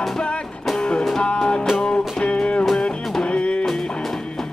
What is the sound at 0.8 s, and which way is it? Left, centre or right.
Music, left.